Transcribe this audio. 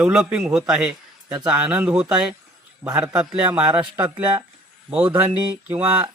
Developing होत आहे, त्याचा आनंद होत आहे. भारतातल्या, महाराष्ट्रातल्या बौद्धांनी किंवा